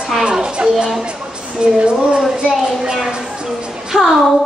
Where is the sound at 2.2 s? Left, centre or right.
Centre.